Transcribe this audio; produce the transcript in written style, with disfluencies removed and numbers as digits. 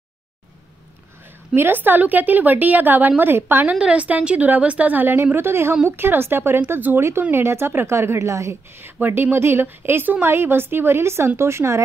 मिरज तालुक्यातील वड्डी या गावांमध्ये पाणंद रस्त्यांची दुरावस्था झाल्याने मृतदेह मुख्य रस्त्यापर्यंत झोळीतून नेण्याचा प्रकार घडला आहे. वड्डीमधील येसुमाळी वस्तीवरील संतोष नारायण.